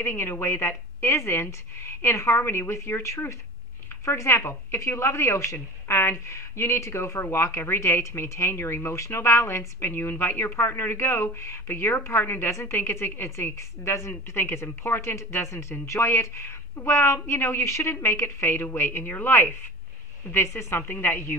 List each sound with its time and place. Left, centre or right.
0.0 s speech: left